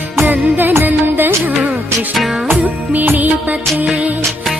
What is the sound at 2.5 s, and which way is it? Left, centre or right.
Music, right.